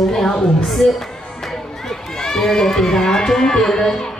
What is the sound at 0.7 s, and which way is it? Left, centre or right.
Speech, centre.